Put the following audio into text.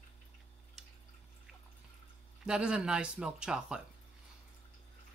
That is a nice milk chocolate.